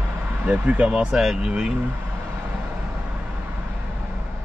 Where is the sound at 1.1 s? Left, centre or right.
Centre.